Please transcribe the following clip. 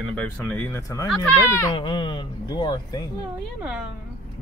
Getting the baby something to eat tonight. Me and baby gonna do our thing. Well, you know.